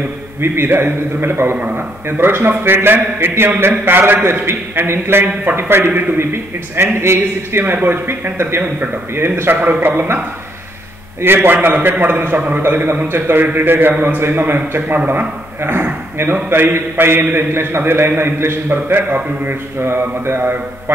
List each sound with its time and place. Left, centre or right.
0.4 s a man's voice: right
11.1 s a man's voice: right